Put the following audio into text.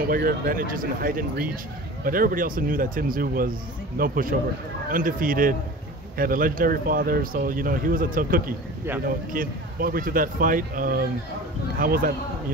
About your advantages in height and reach, but everybody also knew that Tim Tszyu was no pushover, undefeated, had a legendary father, so he was a tough cookie. Yeah. Can you walk me through that fight? How was that?